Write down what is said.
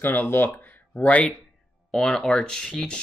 Going to look right on our cheat